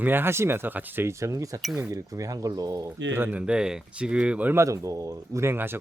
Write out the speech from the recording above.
구매하시면서 같이 저희 전기차 충전기를 구매한 걸로 예. 들었는데 지금 얼마 정도 운행하셨?